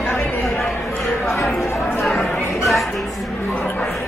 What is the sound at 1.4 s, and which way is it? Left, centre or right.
Chatter, centre.